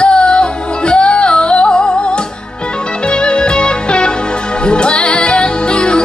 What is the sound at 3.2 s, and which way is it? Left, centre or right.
Music, left.